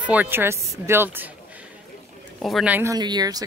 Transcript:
Fortress built over 900 years ago.